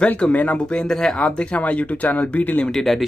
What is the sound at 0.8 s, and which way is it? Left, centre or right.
Speech, centre.